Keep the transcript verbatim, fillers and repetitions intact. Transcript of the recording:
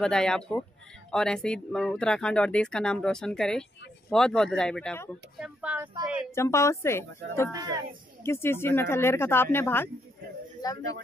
बधाई आपको और ऐसे ही उत्तराखंड और देश का नाम रोशन करे। बहुत बहुत बधाई बेटा आपको। चंपावत से। तो किस चीज़ चीज़ में था ले रखा था आपने भाग?